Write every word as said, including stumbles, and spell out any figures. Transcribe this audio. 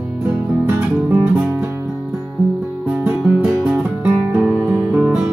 (no speech)